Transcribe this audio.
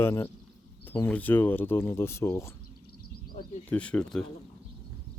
Tane tomurcuğu vardı, onu da soğuk düşürdü.